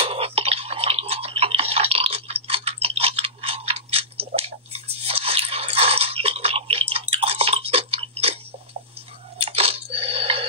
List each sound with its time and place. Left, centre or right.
0.0 s tick-tock: right
9.4 s chewing: right